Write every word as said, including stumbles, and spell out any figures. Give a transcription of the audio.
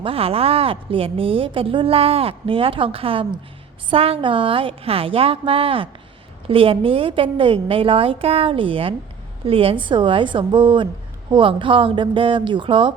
มหาราช เหรียญนี้เป็นรุ่นแรก เนื้อทองคำ สร้างน้อย หายากมาก เหรียญนี้เป็นหนึ่งในร้อยเก้าเหรียญ เหรียญสวยสมบูรณ์ ห่วงทองเดิมๆอยู่ครบ